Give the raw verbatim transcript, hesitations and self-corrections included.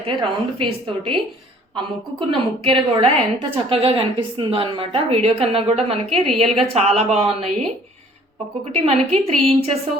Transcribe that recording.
అయితే round face తోటి ఆ ముక్కుకున్న ముక్కెర కూడా ఎంత చక్కగా కనిపిస్తుందో అనమాట. వీడియో కన్నా కూడా మనకి రియల్గా చాలా బాగున్నాయి. ఒక్కొక్కటి మనకి త్రీ ఇంచెస్.